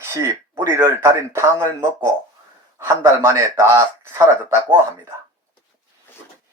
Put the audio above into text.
씨 뿌리를 달인 탕을 먹고 한 달 만에 다 사라졌다고 합니다.